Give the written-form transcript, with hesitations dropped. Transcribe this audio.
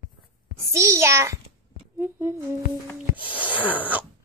See ya!